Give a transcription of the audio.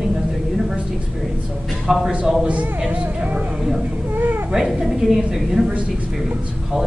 Of their university experience, so Copper is always end of September, early October. Right at the beginning of their university experience, college.